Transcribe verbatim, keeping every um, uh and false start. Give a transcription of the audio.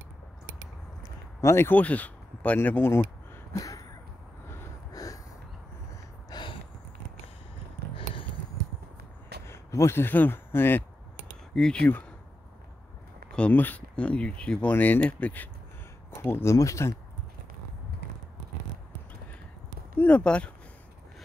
Many courses, but I never owned one. I watched this film on uh, YouTube called Must, not YouTube, on uh, Netflix, called The Mustang. Not bad.